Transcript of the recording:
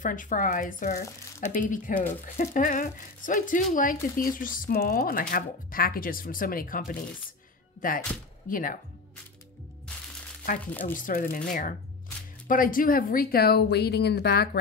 French fries or a baby Coke. So I do like that these are small, and I have packages from so many companies that, you know, I can always throw them in there. But I do have Rico waiting in the background.